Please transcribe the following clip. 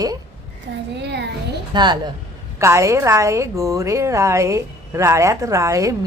काळे राळे. झालं. काळे राळे गोरे राळे, राळ्यात राळे.